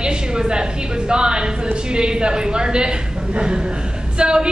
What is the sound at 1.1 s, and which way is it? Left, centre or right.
A woman's voice, right.